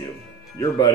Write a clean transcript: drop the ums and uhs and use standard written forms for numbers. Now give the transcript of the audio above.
Your buddy.